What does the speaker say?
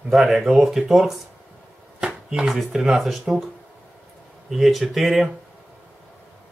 Далее головки торкс. Их здесь 13 штук. Е4.